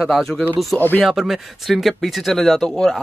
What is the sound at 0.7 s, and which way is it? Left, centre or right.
Speech, left.